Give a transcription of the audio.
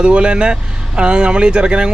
അതുപോലെ തന്നെ നമ്മൾ ഈ ചെറുക്കനെ.